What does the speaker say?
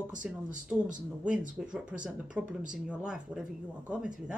Focusing on the storms and the winds, which represent the problems in your life, whatever you are going through.